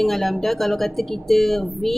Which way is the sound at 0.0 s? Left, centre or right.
Centre.